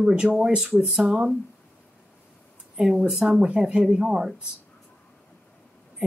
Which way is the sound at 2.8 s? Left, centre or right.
Centre.